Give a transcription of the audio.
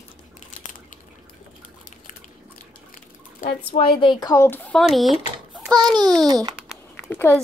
That's why they called Funny Funny, because